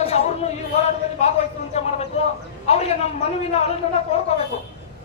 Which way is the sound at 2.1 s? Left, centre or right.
Left.